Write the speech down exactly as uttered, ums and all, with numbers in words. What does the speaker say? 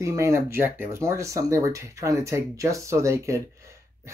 The main objective. It was more just something they were t- trying to take just so they could